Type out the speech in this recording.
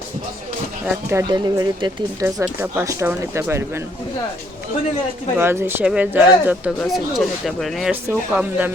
একটা ডেলিভারিতে 3টা 4টা 5টাও নিতে পারবেন। গজ হিসেবে যার যত গজ ইচ্ছা নিতে পারেন। এর চেয়েও কম দামে।